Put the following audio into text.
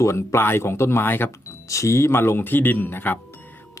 ส่วนปลายของต้นไม้ครับ ชี้มาลงที่ดินนะครับ